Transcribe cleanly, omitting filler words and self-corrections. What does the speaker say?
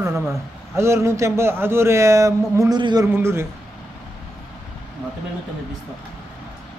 நம்ம அது ஒரு 150, அது ஒரு 300, இது ஒரு 300. மொத்தமே 150 பீஸ் தான்.